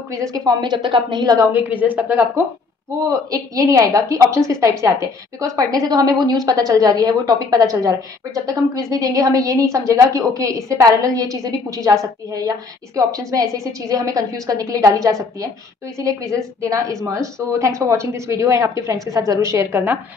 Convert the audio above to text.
Quizzes के form में जब तक आप नहीं लगाओगे क्विजेस तब तक आपको वो एक ये नहीं आएगा कि ऑप्शंस किस टाइप से आते हैं, because पढ़ने से तो हमें वो न्यूज़ पता चल जा रही है, वो टॉपिक पता चल जा रहा है, बट जब तक हम क्विज नहीं देंगे हमें ये नहीं समझेगा कि ओके इससे पैरेलल ये चीज़ें भी पूछी जा सकती है या इसके ऑप्शंस में ऐसे ऐसी चीज़ें हमें कंफ्यूज करने के लिए डाली जा सकती है। तो इसीलिए क्विजेस देना is must. So thanks for watching this video and आपके फ्रेंड्स के साथ ज़रूर शेयर करना।